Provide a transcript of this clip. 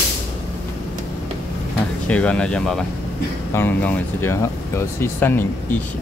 啊，谢谢大家，拜拜。当然，刚尾时间好，有 C301。